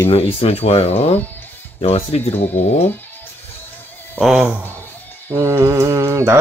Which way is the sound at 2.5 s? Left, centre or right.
Left.